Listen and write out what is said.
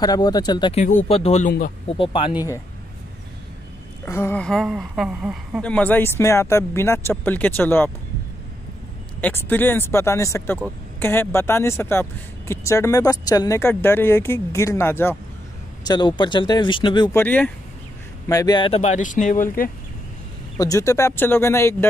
खराब हुआ तो चलता, क्योंकि ऊपर धो लूँगा, ऊपर पानी है। हाँ, मज़ा इसमें आता है, बिना चप्पल के चलो आप। एक्सपीरियंस बता नहीं सकता को कह बता नहीं सकता आप। कीचड़ में बस चलने का डर ये है कि गिर ना जाओ। चलो ऊपर चलते हैं, विष्णु भी ऊपर ही है, मैं भी आया था बारिश नहीं बोल के। और जूते पे आप चलोगे ना एक डर।